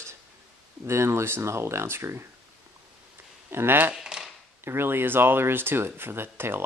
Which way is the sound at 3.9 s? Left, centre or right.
Centre.